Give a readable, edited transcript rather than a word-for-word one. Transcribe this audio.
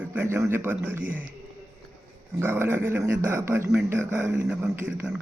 त्याच्यामध्ये पद्धती आहे. गावाला गेलं म्हणजे 10-5 मिनटं का होईना पण कीर्तन.